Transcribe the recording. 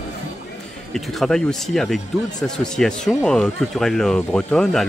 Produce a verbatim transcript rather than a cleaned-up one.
Et tu travailles aussi avec d'autres associations euh, culturelles bretonnes.